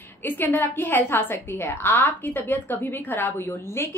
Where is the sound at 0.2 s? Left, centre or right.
Left.